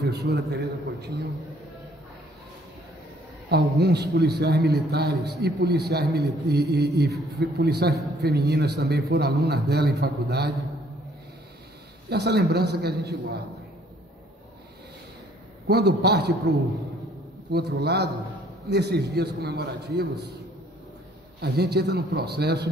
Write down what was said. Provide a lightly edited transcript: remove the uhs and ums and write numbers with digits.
Professora Tereza Coutinho, alguns policiais militares e policiais femininas também foram alunas dela em faculdade. Essa lembrança que a gente guarda. Quando parte para o outro lado, nesses dias comemorativos, a gente entra no processo.